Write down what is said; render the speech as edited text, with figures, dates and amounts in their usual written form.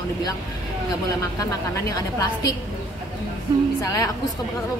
Udah bilang nggak boleh makan makanan yang ada plastik. Misalnya aku suka banget sama